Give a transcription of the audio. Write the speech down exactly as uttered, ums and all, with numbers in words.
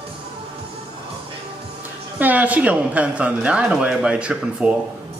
Man, she got one pants under there. I know what everybody tripping for.